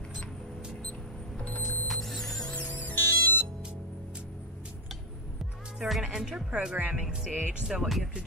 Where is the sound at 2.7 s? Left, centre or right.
Left.